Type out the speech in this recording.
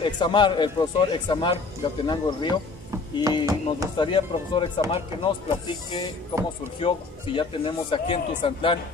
Examar, el profesor Examar de Atenango del Río, y nos gustaría, profesor Examar, que nos platique cómo surgió, si ya tenemos aquí en Tuzantlán.